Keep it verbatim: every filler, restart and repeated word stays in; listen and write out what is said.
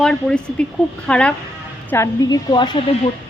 আর পরিস্থিতি খুব খারাপ, চারদিকে কুয়াশাতে ভর্তি।